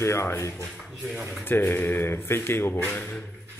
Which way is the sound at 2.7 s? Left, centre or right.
Left.